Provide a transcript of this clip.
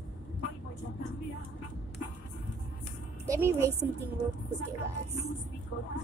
Let me erase something real quick, you guys.